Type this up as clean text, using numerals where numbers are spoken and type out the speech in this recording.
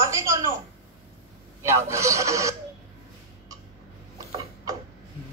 Got it or no? Yeah.